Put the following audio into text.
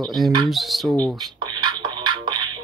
And music stores.